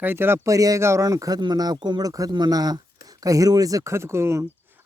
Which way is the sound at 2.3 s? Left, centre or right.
Right.